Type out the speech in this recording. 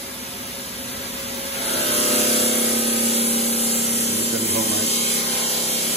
Kan hong ai.